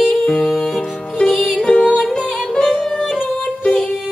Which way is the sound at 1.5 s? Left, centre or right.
Left.